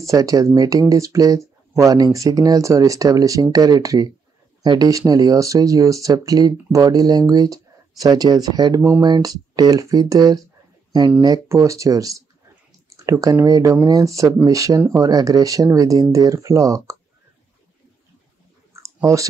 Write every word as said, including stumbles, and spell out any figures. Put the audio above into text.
Such as mating displays, warning signals, or establishing territory. Additionally, ostriches use subtle body language such as head movements, tail feathers, and neck postures to convey dominance, submission, or aggression within their flock. Ostriches.